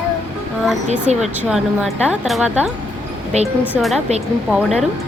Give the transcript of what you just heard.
తీసేయవచ్చు అనమాట. తర్వాత baking soda, baking powder.